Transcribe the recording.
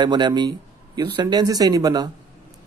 Mon ami, ये तो sentence ही सही नहीं बना।